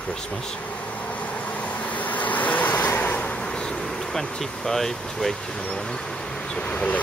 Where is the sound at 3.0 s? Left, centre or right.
Left; by 4.7 s centre.